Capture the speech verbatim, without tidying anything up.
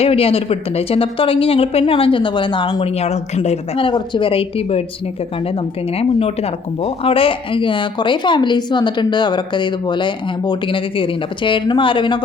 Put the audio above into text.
എവിടെയാണെന്നൊരു പിടുത്തുണ്ടായി. ചെന്നപ്പോൾ തുടങ്ങി ഞങ്ങൾ പെണ്ണ് കാണാൻ ചെന്ന പോലെ നാണം കുണുങ്ങി അവിടെ നിൽക്കണ്ടായിരുന്നത്. അങ്ങനെ കുറച്ച് വെറൈറ്റി ബേർഡ്സിനെയൊക്കെ കണ്ട് നമുക്കിങ്ങനെ മുന്നോട്ട് നടക്കുമ്പോൾ അവിടെ കുറേ ഫാമിലീസ് വന്നിട്ടുണ്ട്. അവരൊക്കെ ഇതുപോലെ ബോട്ടിങ്ങിനൊക്കെ കയറിയിട്ടുണ്ട്. അപ്പോൾ ചേട്ടനും ആരവിനൊക്കെ.